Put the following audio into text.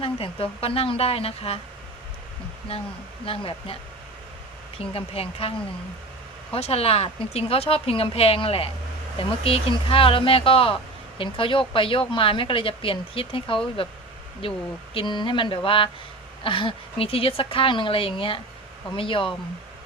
นั่งแต่งตัวเขาก็นั่งได้นะคะ นั่งนั่งแบบเนี้ย พิงกำแพงข้างหนึ่งเขาฉลาดจริงๆเขาชอบพิงกำแพงแหละ แต่เมื่อกี้กินข้าวแล้วแม่ก็เห็นเขาโยกไปโยกมาแม่ก็เลยจะเปลี่ยนทิศให้เขาแบบอยู่กินให้มันแบบว่า มีที่ยึดสักข้างหนึ่งอะไรอย่างเงี้ยเขาไม่ยอม